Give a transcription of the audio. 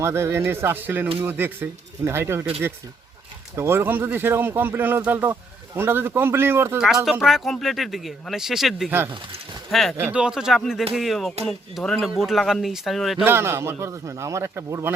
আমাদের এনএস আসছিলেন, উনিও দেখছে, উনি হাইটে হাইটে দেখছে। তো ওইরকম যদি সেরকম কমপ্লেন হলো, তাহলে তো ওনারা যদি কমপ্লেন করতো। কাজ তো প্রায় কমপ্লিটের দিকে, মানে শেষের দিকে। হ্যাঁ, কিন্তু অথচ আপনি দেখে কোনো ধরনের বোর্ড লাগাননি স্থানীয়। এটা না না, আমার কথা শুনেন, আমার একটা বোর্ড বানাই।